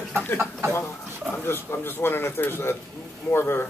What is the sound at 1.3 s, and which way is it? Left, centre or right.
Speech, left.